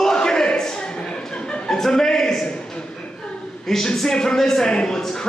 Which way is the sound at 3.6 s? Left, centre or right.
Centre.